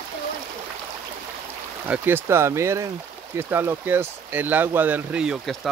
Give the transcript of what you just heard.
Aquí está, miren, aquí está lo que es el agua del río que está